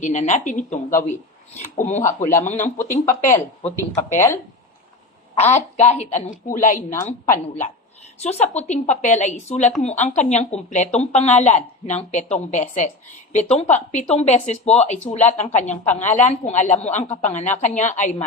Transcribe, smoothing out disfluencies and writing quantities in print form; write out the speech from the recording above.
Na natin itong gawin. Kumuha po lamang ng puting papel at kahit anong kulay ng panulat. So sa puting papel ay isulat mo ang kanyang kumpletong pangalan ng 7 beses. 7 beses po ay sulat ang kanyang pangalan. Kung alam mo ang kapanganakan niya ay